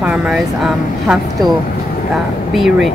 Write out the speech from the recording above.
Farmers have to be